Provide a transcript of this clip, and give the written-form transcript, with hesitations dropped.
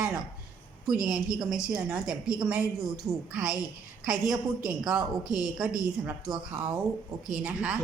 หรอก พูดยังไงพี่ก็ไม่เชื่อเนาะแต่พี่ก็ไม่ได้ดูถูกใคร ใครที่เขาพูดเก่งก็โอเค ก็ดีสำหรับตัวเขาโอเคนะคะ